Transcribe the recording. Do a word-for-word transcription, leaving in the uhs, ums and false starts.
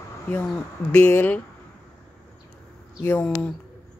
Yung bill, yung.